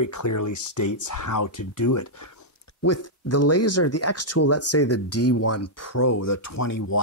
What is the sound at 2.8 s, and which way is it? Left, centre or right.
Speech, left.